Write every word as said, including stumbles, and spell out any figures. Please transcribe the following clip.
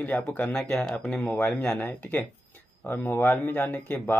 लिए आपको करना क्या है, अपने मोबाइल में जाना है, ठीक है। और मोबाइल में जाने के बाद।